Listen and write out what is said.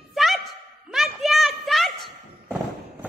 Search! Madhya search!